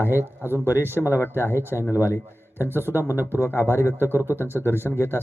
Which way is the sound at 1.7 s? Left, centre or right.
Left.